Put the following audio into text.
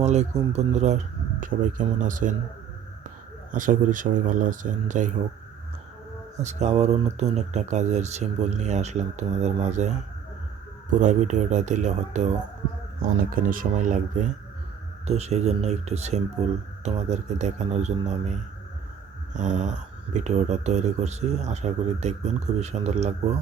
আলাইকুম বন্ধুরা, সবাই কেমন আছেন? আশা করি সবাই ভালো আছেন। যাই হোক, আজকে আবারও নতুন একটা কাজের সিম্বল নিয়ে আসলাম তোমাদের মাঝে। পুরো ভিডিওটা দিলে হয়তো অনেকখানি সময় লাগবে, তো সেই জন্য একটু সিম্পল তোমাদেরকে দেখানোর জন্য আমি ভিডিওটা তৈরি করছি। আশা করি দেখবেন, খুবই সুন্দর লাগবে।